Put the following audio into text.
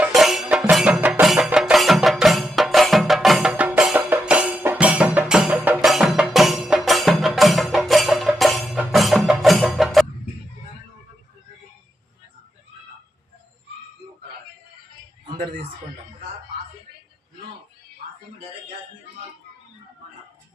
అందరు తీసుకోండి.